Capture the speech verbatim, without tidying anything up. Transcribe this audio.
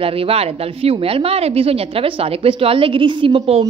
Arrivare dal fiume al mare bisogna attraversare questo allegrissimo ponte.